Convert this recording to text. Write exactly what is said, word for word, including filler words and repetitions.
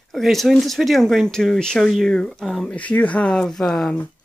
Okay, so in this video I'm going to show you um, if you have um,